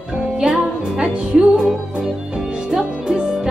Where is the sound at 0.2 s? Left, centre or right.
Centre.